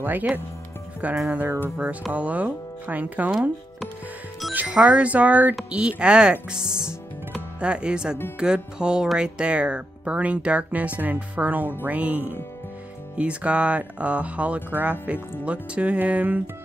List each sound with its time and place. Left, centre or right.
0.0 s speech: right
3.3 s speech: centre
4.6 s speech: centre